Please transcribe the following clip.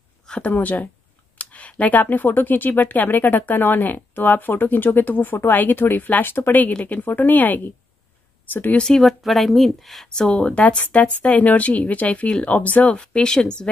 ख़त्म हो जाए। लाइक आपने फोटो खींची बट कैमरे का ढक्कन ऑन है, तो आप फोटो खींचोगे तो वो फोटो आएगी थोड़ी, फ्लैश तो पड़ेगी लेकिन फोटो नहीं आएगी। So do you see what I mean? So that's the energy which I feel. Observe, patience.